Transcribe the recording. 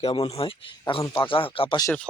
কেমন হয়। এখন পাকা কাপাসের।